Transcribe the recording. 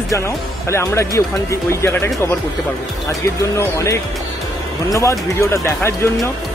জানাও, তাহলে আমরা গিয়ে ওখান ওই জায়গাটাকে কভার করতে পারবো। আজকের জন্য অনেক ধন্যবাদ ভিডিওটা দেখার জন্য।